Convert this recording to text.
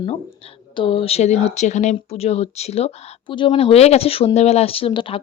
তো সেদিন হচ্ছে এখানে পুজো হচ্ছিল, পুজো মানে হয়ে গেছে, সন্ধ্যাবেলা আসছিলাম তো।